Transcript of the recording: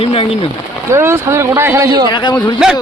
সাথে গোটায় খেলাইছো।